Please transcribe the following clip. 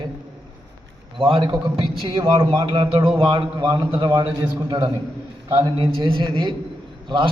వాడికి ఒక పిచ్చి, వాడు మాట్లాడతాడు, వాడంతటా వాడే చేసుకుంటాడని. కానీ నేను చేసేది రాష్ట్ర.